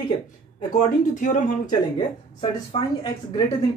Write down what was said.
ठीक है, according to theorem हम लोग चलेंगे, satisfying x greater than.